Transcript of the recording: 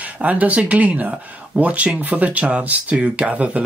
And as a gleaner watching for the chance to gather the